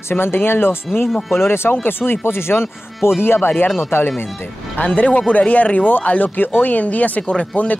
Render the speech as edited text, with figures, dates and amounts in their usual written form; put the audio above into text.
Se mantenían los mismos colores, aunque su disposición podía variar notablemente. Andrés Guacurarí arribó a lo que hoy en día se corresponde